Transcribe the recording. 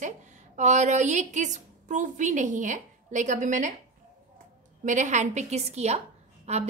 और ये किस प्रूफ भी नहीं है। लाइक अभी मैंने मेरे हैंड पे किस किया, आप।